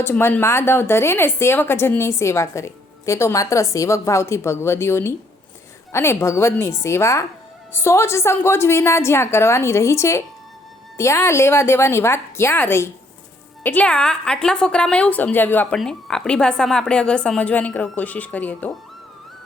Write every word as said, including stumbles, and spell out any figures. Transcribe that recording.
મનમાં ન ધરે ને સેવકજનની સેવા કરે. તે તો માત્ર સેવક ભાવથી ભગવદીઓની અને ભગવદની સેવા સોચ સંકોચ વિના જ્યાં કરવાની રહી છે, ત્યાં લેવા દેવાની વાત ક્યાં રહી? એટલે આ આટલા ફકરામાં એવું સમજાવ્યું આપણને, આપણી ભાષામાં આપણે અગર સમજવાની કોશિશ કરીએ તો.